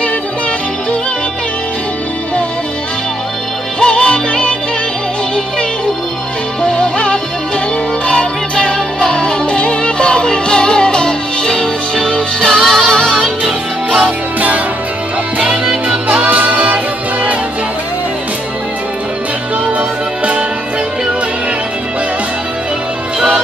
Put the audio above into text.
And I can do things that a poor man can't do. Well, I remember, I remember, remember. Shoo, shoo, shine, music goes down. A penny can buy you plenty. A nickel was a better take you anywhere.